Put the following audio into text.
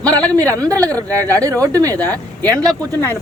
మరి అలాగే మీరు అందరూ నడి రోడ్డు మీద ఎండలో కూర్చుని ఆయన.